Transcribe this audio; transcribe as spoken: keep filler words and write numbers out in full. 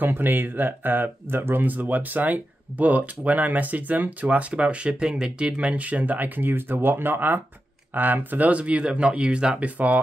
Company that uh, that runs the website. But when I messaged them to ask about shipping, they did mention that I can use the Whatnot app. Um, for those of you that have not used that before,